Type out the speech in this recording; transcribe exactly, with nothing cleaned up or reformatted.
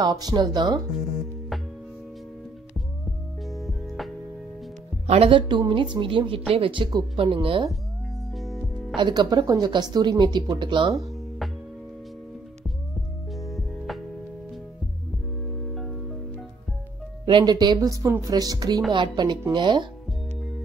Optional தான். Another two minutes medium ஹீட்லேயே வச்சு cook பண்ணுங்க. அதுக்கப்புறம் கொஞ்சம் கஸ்தூரி மேத்தி போட்டுக்கலாம். ரெண்டு table spoon fresh cream add பண்ணிக்கோங்க.